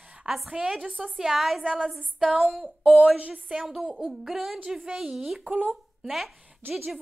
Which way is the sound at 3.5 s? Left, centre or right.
Centre.